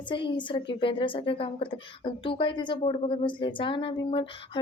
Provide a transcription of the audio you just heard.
ही सारखी बेंद्रासारखे काम करते आणि तू काय तिचं बोर्ड बघत बसले? जा ना विमल.